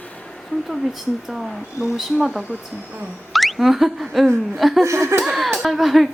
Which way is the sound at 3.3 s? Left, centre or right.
Centre.